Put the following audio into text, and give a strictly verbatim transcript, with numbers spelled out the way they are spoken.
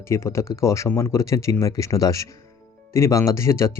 জাতীয় পতাকাকে অসম্মান করেছেন চিন্ময় কৃষ্ণ দাস। তিনি বাংলাদেশের জাতীয়।